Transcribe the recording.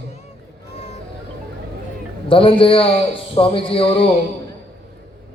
ಧನಂಜಯ ಸ್ವಾಮೀಜಿಯವರು.